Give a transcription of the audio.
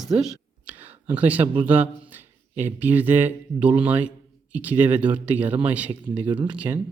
Arkadaşlar burada 1'de dolunay, 2'de ve 4'te yarım ay şeklinde görünürken.